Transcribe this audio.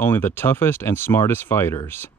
Only the toughest and smartest fighters.